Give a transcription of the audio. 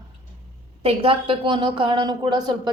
ತೆಗೆದಾಕಬೇಕು ಅನ್ನೋ ಕಾರಣನೂ ಕೂಡ ಸ್ವಲ್ಪ.